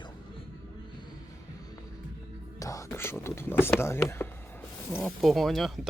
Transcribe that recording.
Так, що тут у нас далі? О, погоня.